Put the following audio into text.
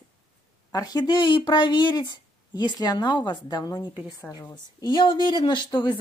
орхидею и проверить, если она у вас давно не пересаживалась. И я уверена, что вы